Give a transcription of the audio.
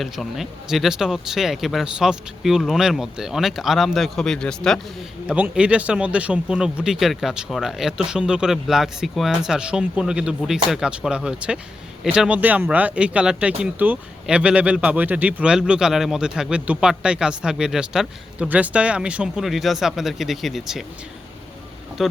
জন্য যে ড্রেসটা হচ্ছে একেবারে সফট পিওর লোনের মধ্যে, অনেক আরামদায়ক হবে এই ড্রেসটা। এবং এই ড্রেসটার মধ্যে সম্পূর্ণ বুটিকের কাজ করা, এত সুন্দর করে ব্ল্যাক সিকোয়েন্স আর সম্পূর্ণ কিন্তু বুটিক্সের কাজ করা হয়েছে। এটার মধ্যে আমরা এই কালারটাই কিন্তু অ্যাভেলেবেল পাবো। এটা deep royal blue কালারের মধ্যে থাকবে, দুপাট্টায় কাজ থাকবে এই ড্রেসটার। তো ড্রেসটায় আমি সম্পূর্ণ ডিটেলসে আপনাদেরকে দেখিয়ে দিচ্ছি। তো।